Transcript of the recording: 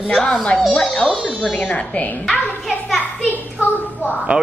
Now I'm like, what else is living in that thing? I want to catch that big toadflax. Oh